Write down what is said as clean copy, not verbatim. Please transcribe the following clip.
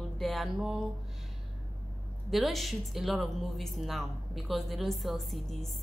They don't shoot a lot of movies now because they don't sell CDs.